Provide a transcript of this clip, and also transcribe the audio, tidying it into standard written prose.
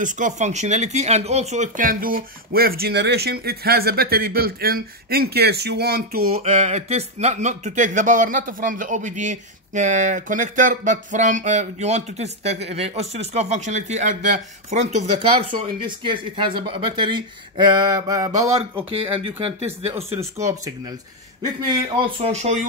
Oscilloscope functionality, and also it can do wave generation. It has a battery built in, in case you want to test, not to take the power not from the OBD connector, but from you want to test the oscilloscope functionality at the front of the car. So in this case it has a battery powered, okay, and you can test the oscilloscope signals. Let me also show you.